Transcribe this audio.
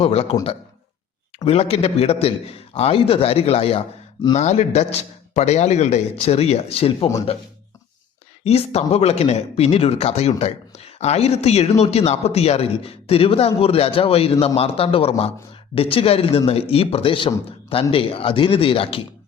വിളക്കുണ്ട്. വിളക്കിന്റെ പീഠത്തിൽ ആയുധധാരികളായ 4 ഡച്ച് പടയാളികളുടെ ചെറിയ ശില്പമുണ്ട്. ഈ സ്തംഭവിളക്കിന് പിന്നിലൊരു കഥയുണ്ട്. 1746 തിരുവിതാംകൂർ രാജാവായിരുന്ന മാർത്താണ്ഡവർമ്മ ഡച്ചുകാരിൽ നിന്ന് ഈ പ്രദേശം തന്റെ അധീനതയിലാക്കി.